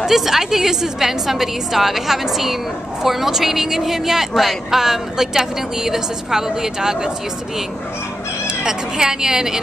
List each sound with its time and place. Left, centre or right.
0.0 s speech: centre
8.5 s speech: centre